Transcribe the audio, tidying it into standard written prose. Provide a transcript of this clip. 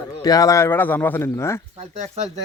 টেহা লাগাই বেড়া জানবা না। এক।